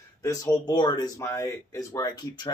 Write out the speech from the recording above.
This whole board is where I keep track.